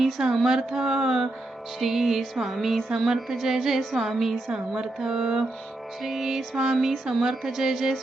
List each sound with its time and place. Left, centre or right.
0.0 s a sound: centre
0.4 s speech: centre
1.8 s music: centre
3.2 s speech: centre
4.1 s music: centre
4.5 s speech: centre